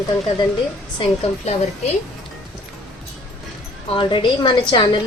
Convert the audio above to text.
ఉంటాం కదండి శంఖం ఫ్లవర్కి. ఆల్రెడీ మన ఛానల్.